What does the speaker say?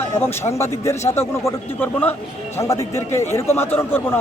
এবং সাংবাদিকদের সাথেও কোনো কটূক্তি করব না, সাংবাদিকদেরকে এরকম আচরণ করব না।